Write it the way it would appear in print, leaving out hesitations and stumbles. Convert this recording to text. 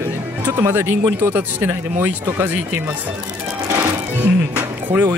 よね。ちょっとまだリンゴに到達してないんで、もう一かじいってみます。うん、これ美味